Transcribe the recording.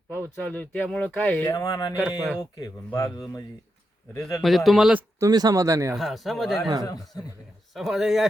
पाऊस चालू आहे, त्यामुळं काय आहे, त्या मानाने करपा. ओके, पण बाग म्हणजे रिझल्ट म्हणजे तुम्हाला तुम्ही समाधानी आहात. हा, समाधानी आहे. समाधानी आहे.